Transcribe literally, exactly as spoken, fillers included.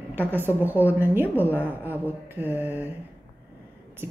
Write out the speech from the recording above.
Так особо холодно не было, а вот э,